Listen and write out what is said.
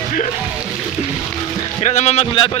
Hirap naman mag-vlog.